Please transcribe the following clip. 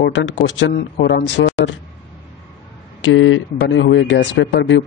Important question और answer के बने हुए गैस पेपर भी।